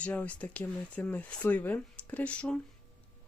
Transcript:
Вже ось такими цими сливи кришу.